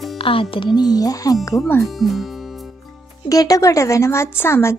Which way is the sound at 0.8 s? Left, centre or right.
Left.